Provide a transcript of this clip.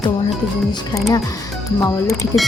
তোমার হাতে জিনিস খাই না। তো মা বললো ঠিক আছে।